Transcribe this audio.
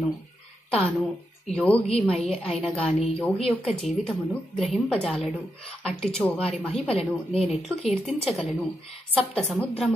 తాను యోగిమై అయిన గాని యోగి యొక్క జీవితమును గ్రహింపజాలడు. అట్టిచో వారి మహిమలను నేనెట్లు కీర్తించగలను? సప్త సముద్రము.